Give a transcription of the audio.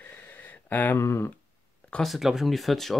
Kostet, glaube ich, um die 40 Euro.